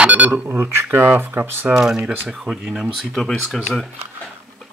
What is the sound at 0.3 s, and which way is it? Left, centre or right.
Speech, right.